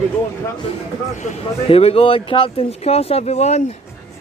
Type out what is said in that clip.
Here we go on Captain's Curse, everyone.